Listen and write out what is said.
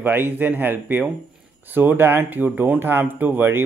Advise and help you so that you don't have to worry.